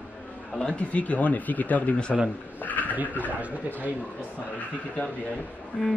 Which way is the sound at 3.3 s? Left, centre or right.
Right.